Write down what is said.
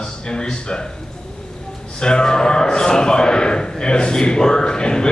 And respect. Set our hearts on fire as we work and